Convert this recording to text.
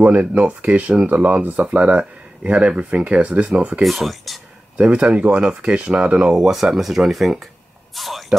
Wanted notifications, alarms and stuff like that. It had everything here. So this notification. So every time you got a notification, I don't know, WhatsApp message or anything, that